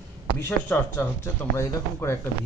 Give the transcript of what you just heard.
বিশেষ চর্চা হচ্ছে তোমরা এরকম করে একটা।